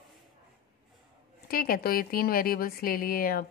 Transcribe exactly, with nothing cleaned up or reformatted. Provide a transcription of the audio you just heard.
ठीक है, तो ये तीन वेरिएबल्स ले लिए आप।